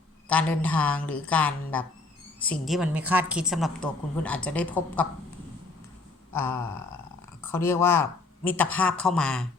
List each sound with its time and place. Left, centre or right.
0.3 s a woman's voice: centre
6.3 s a sound: centre
7.4 s a woman's voice: centre